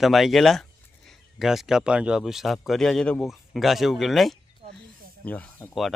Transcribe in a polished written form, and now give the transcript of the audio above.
તમે આવી ગયેલા ઘાસ કાપવાનું. જો આ બધું સાફ કરી આજે તો બહુ ઘાસ એવું ગયેલું નહીં. જો આ કોટા.